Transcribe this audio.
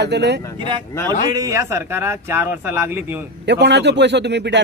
घालतले? कित्याक ऑलरेडी ह्या सरकाराक 4 वर्सां लागली ती. हे कोणाचो पयसो तुमी पिड्यार?